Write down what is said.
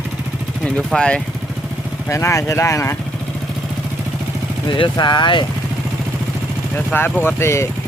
เห็นดูไฟ ไฟหน้าใช้ได้นะ เลี้ยวซ้าย เลี้ยวซ้ายปกติ